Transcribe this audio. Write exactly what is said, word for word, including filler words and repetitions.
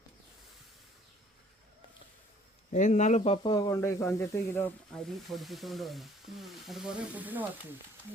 ഇന്നാൾ പപ്പ കൊണ്ടുപോയി അഞ്ചെട്ട് കിലോ അരി പൊടിപ്പിച്ചുകൊണ്ട് വന്നു. അത് കുറേ പുട്ടിന് വറുത്തു.